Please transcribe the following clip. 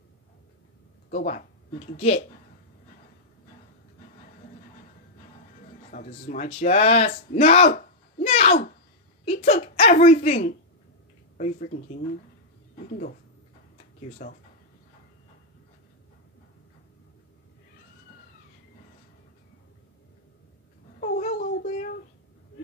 Go by. Get. Stop, this is my chest. No! No! He took everything! Are you freaking kidding me? You can go f yourself. Oh, hello there.